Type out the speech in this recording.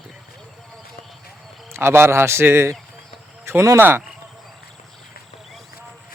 আবার হাসে। শোনো না।